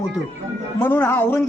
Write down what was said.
होतं, म्हणून हा औरंग.